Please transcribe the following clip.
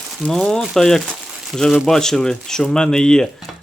Ну, та як вже ви бачили, що в мене є.